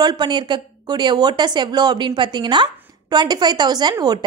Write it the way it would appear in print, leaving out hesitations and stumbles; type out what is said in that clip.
பண்ணியிருக்கக்கூடிய ஓட்டர்ஸ் எவ்வளோ அப்படின்னு பார்த்தீங்கன்னா 25,000 ஓட்டர்ஸ்.